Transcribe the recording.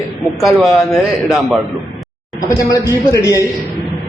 മുക്കാൽ ഭാഗം ഇടാൻ പാടുള്ളൂ. അപ്പം നമ്മളെ ബീഫ് റെഡിയായി.